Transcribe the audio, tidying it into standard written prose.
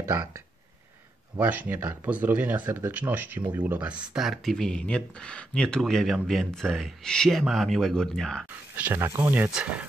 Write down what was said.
Tak. Właśnie tak. Pozdrowienia serdeczności, mówił do Was Star TV. Nie truję wam więcej. Siema, miłego dnia. Jeszcze na koniec.